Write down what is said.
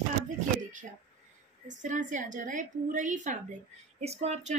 Fabric ये देखिए आप, इस तरह से आ जा रहा है पूरा ही फैब्रिक। इसको आप चाहें।